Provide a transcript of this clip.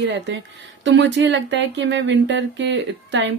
रहते हैं। तो मुझे लगता है कि मैं विंटर के टाइम।